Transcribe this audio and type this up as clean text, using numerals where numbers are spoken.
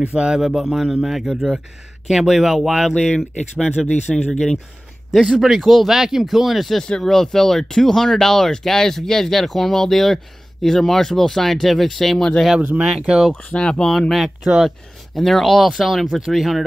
I bought mine on the Matco truck. Can't believe how wildly expensive these things are getting. This is pretty cool. Vacuum cooling assistant real filler, $200. Guys, if you guys got a Cornwell dealer, these are Marshall Scientific, same ones I have as Matco, Snap-on, Mack truck, and they're all selling them for $300.